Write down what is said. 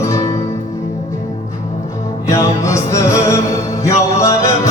Yalnızlığım yollarıma.